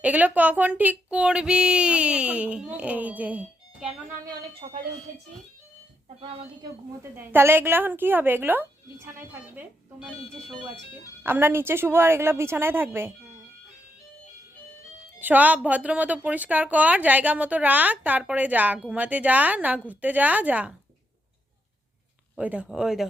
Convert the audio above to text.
এগুলো কখন ঠিক করবি? এই যে। কেননা আমি অনেক সকালে উঠেছি, তারপর আমাকে কেউ ঘুমোতে দেয়নি। তাহলে এগুলো এখন কি হবে? এগুলো বিছানায় থাকবে, তোমরা নিচে শোও আজকে। আমরা নিচে শুবো আর এগুলো বিছানায় থাকবে। হ্যাঁ। সব ভদ্র মতো পরিষ্কার কর, জায়গা মতো রাখ, তারপরে যা ঘুমাতে যা, না ঘুরতে যা, যা। ওই দেখো, ওই দেখো।